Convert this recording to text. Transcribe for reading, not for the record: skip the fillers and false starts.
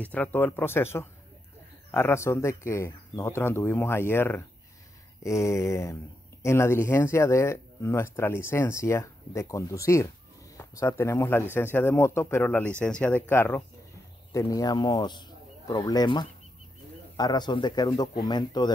Registrar todo el proceso a razón de que nosotros anduvimos ayer en la diligencia de nuestra licencia de conducir. O sea, tenemos la licencia de moto, pero la licencia de carro teníamos problemas a razón de que era un documento de